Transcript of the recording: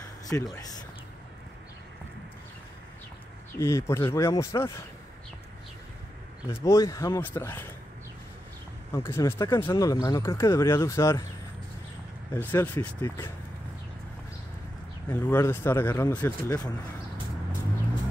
Sí lo es. Y pues les voy a mostrar. Les voy a mostrar. Aunque se me está cansando la mano, creo que debería de usar el selfie stick en lugar de estar agarrando así el teléfono.